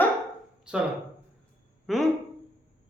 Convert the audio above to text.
चला.